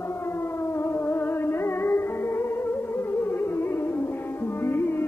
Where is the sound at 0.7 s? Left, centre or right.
Left.